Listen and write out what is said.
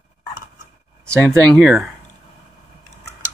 Same thing here.